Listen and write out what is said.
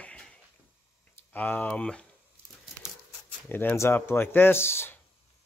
It ends up like this.